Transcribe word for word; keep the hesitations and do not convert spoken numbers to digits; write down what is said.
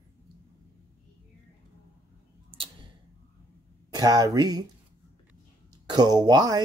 Kyrie. Kawhi.